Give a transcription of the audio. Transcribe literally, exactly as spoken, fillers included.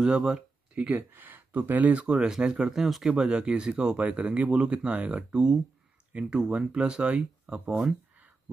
बार, ठीक है। तो पहले इसको रैशनलाइज करते हैं, उसके बाद जाके इसी का उपाय करेंगे। बोलो कितना आएगा, two into one plus i upon।